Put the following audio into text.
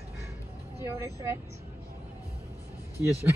You're correct. T-shirt.